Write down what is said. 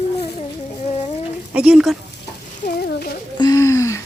อ่ะ ยืนก่อน